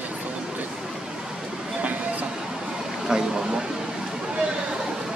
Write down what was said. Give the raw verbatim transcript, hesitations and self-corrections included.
សូន្យចុចហាសិប ไก่หอม